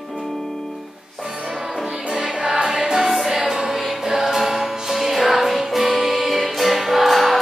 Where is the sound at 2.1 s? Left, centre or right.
Right.